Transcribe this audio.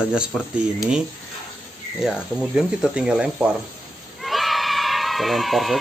Saja seperti ini ya, kemudian kita tinggal lempar. Kita lempar saja.